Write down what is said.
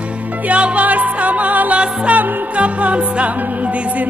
Yalvarsam, ağlasam, kapansam dizine.